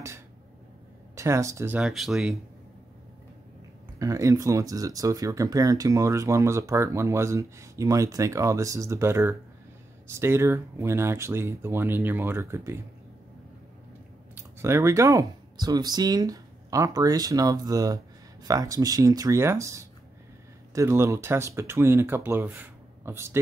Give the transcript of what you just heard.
Test is actually influences it. So if you were comparing two motors, one was apart, one wasn't, you might think, oh, this is the better stator, when actually the one in your motor could be. So there we go. So we've seen operation of the Faxmachine 3S. Did a little test between a couple of